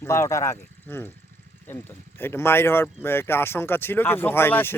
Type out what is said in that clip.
12টার আগে। এমতন একটা মাইর হওয়ার একটা আশঙ্কা ছিল, কিন্তু হয়নি।